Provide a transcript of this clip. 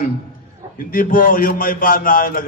Hindi po yung may iba na.